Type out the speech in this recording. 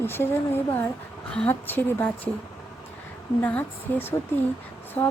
ঈশা যেন এবার হাঁপ ছেড়ে বাঁচে। নাচ শেষ হতেই সব।